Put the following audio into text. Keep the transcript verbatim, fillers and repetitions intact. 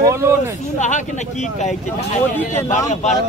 सुनहक ने की कहै छै। मोदी के नाम पर।